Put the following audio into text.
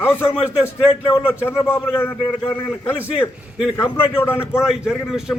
అవసరమైతే స్టేట్ లెవెల్లో చంద్రబాబు గారిని కలిసి దీన్ని కంప్లైంట్ ఇవ్వడానికి కూడా ఈ జరిగిన విషయం.